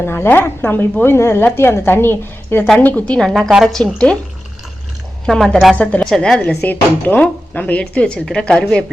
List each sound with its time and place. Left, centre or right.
0.0 s a woman's voice: left
2.7 s a woman's voice: left
3.2 s a woman's voice: centre
5.2 s a woman's voice: centre
5.7 s speech: centre
6.1 s speech: centre
6.4 s speech: left